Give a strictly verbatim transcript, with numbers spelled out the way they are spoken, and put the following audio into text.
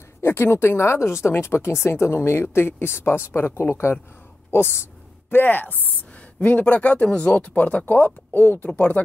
E aqui não tem nada, justamente para quem senta no meio ter espaço para colocar os pés. Vindo para cá temos outro porta-copo, outro porta.